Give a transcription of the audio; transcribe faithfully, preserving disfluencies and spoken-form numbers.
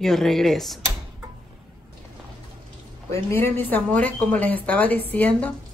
Yo regreso. Pues miren, mis amores, como les estaba diciendo,